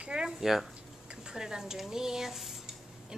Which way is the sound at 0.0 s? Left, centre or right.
Centre.